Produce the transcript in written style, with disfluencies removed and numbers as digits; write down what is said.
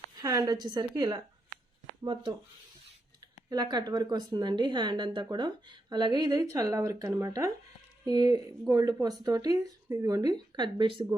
Hand వచ్చేసరికి ఇలా మొత్తం ఇలా కట్ వర్క్ వస్తుందండి హ్యాండ్ అంతా కూడా. అలాగే ఇది చల్లా వర్క్ అనమాట. ఈ గోల్డ్ పూసతోటి ఇదిగోండి కట్ బీడ్స్.